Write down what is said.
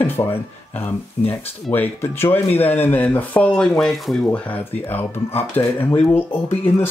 Can find next week. But join me then, and then the following week we will have the album update and we will all be in the